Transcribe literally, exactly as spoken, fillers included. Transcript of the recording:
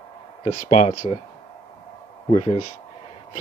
the sponsor with his.